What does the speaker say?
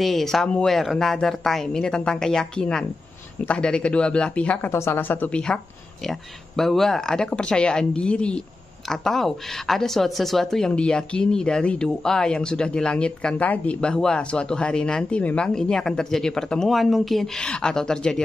Day, somewhere, another time. Ini tentang keyakinan, entah dari kedua belah pihak atau salah satu pihak ya, bahwa ada kepercayaan diri atau ada sesuatu yang diyakini dari doa yang sudah dilangitkan tadi, bahwa suatu hari nanti memang ini akan terjadi pertemuan mungkin, atau terjadi.